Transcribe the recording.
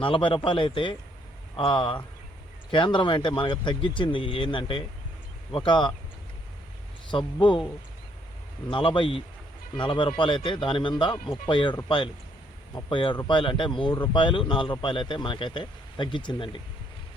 40 రూపాయలు అయితే ఆ కేంద్రం అంటే మనకు తగ్గించింది ఏంటంటే ఒక సబ్బు 40 రూపాయలు అయితే దాని మీద 37 రూపాయలు, 37 రూపాయలు అంటే 3 రూపాయలు 4 రూపాయలు అయితే మనకైతే తగ్గించిందండి.